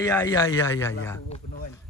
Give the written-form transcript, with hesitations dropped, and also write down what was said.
Ya, ya, ya, ya, ya.